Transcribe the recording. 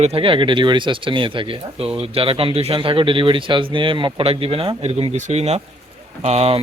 থাকে, আগে ডেলিভারি চার্জটা নিয়ে থাকে। তো যারা কনফিউশন থাকে ডেলিভারি চার্জ নিয়ে প্রোডাক্ট দিবে না, এরকম কিছুই না।